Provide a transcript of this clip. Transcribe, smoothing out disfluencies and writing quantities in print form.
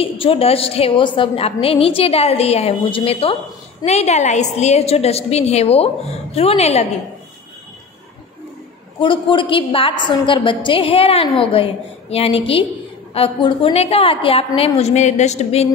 जो डस्ट है वो सब आपने नीचे डाल दिया है, मुझ में तो नहीं डाला, इसलिए जो डस्टबिन है वो रोने लगी। कुड़कुड़ की बात सुनकर बच्चे हैरान हो गए। यानी कि कुड़कुड़ ने कहा कि आपने मुझ में डस्टबिन।